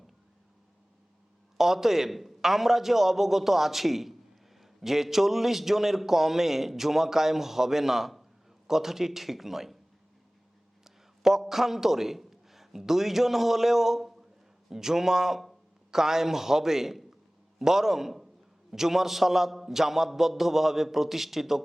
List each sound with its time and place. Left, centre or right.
1.5 s a man's voice: centre
10.8 s a man's voice: centre